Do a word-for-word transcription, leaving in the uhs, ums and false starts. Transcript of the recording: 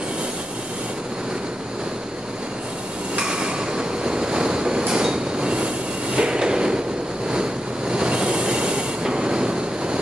(no speech)